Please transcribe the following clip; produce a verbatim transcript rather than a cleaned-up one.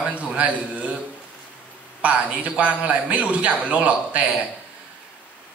มันสูงเท่าไหร่หรือ ป่านี้จะกว้างเท่าไหร่ไม่รู้ทุกอย่างบนโลกหรอกแต่